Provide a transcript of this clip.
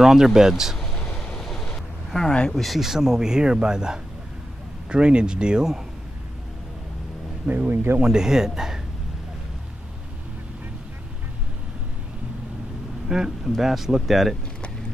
On their beds. All right, we see some over here by the drainage deal. Maybe we can get one to hit. The bass looked at it.